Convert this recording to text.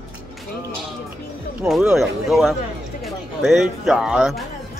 咁我呢個魷魚酥咧，比起炸咧。